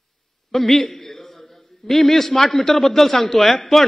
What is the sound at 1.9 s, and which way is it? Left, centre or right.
A man's voice, centre.